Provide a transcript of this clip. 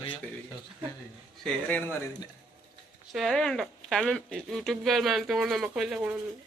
Share ചെയ്യണമെന്ന് പറയുന്നില്ല. Share ചെയ്യണ്ട, കാരണം യൂട്യൂബ് വരുമാനത്തെ കൊണ്ട് നമുക്ക് വലിയ ഗുണമൊന്നുമില്ല.